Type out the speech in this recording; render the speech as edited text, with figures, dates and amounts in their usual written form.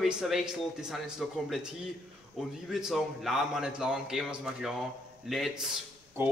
Messerwechsel, die sind jetzt da komplett hin. Und ich würd sagen, labern wir nicht lang, gehen wir's mal klar. Let's go!